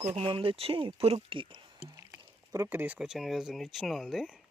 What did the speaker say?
ఇంకొక మందు వచ్చి పురుక్కి తీసుకొచ్చాను ఈరోజు నిచ్చిన వాళ్ళది.